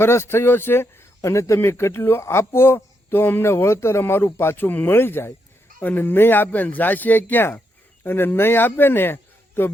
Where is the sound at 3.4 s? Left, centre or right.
Left.